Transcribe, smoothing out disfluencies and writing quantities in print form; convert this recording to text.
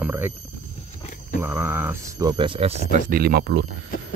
X laras 2 PSS tes di 50.